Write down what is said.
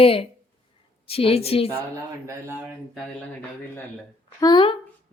ಛೀ ಛೀ. ಇಂಥವೆಲ್ಲ ವಂಡರ್ಲಾ ಇಂಥವೆಲ್ಲ ನಡೆಯೋದಿಲ್ಲ ಅಲ್ಲ. ಹಾಂ.